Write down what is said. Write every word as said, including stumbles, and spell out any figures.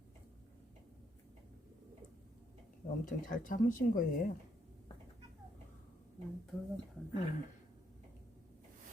엄청 잘 참으신 거예요. 음, 덜 음.